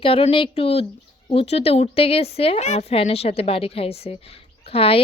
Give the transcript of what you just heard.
কারণে একটু উঁচুতে উঠতে গেছে আর ফ্যানের সাথে বাড়ি খাইছে, খায়।